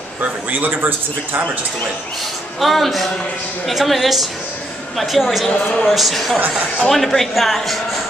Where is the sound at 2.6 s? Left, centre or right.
Centre.